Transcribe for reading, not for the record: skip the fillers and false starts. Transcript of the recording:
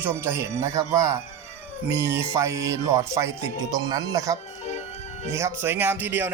ชมจะเห็นนะครับว่า มีไฟหลอดไฟติดอยู่ตรงนั้นนะครับ นี่ครับสวยงามทีเดียว